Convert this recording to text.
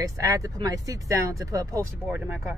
I had to put my seats down to put a poster board in my car.